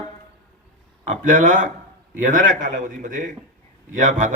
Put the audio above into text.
आपल्याला येणाऱ्या कालावधीमध्ये या भागात.